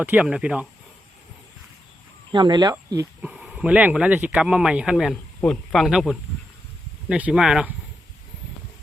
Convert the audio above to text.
เทียมนะพี่น้อง ย่ำได้แล้วอีก มื้อแรงผมน่าจะสิกลับมาใหม่ขั้นแมนปุ่นฟังทั้งปุ่น ในสีมาเนาะ